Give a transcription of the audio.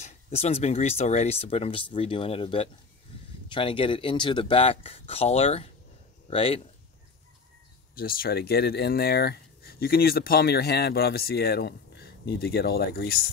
This one's been greased already, but I'm just redoing it a bit. Trying to get it into the back collar, right? Just try to get it in there. You can use the palm of your hand, but obviously I don't need to get all that grease.